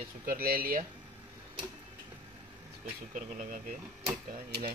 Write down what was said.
सुकर ले लिया, इसको सुकर को लगा के चेक करा। ये।